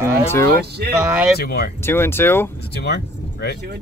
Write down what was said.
2 and 2. 5. Two more. 2 and 2. Is it two more? Right?